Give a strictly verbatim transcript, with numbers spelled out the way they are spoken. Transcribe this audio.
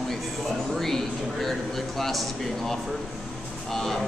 Only three comparative lit classes being offered. Um,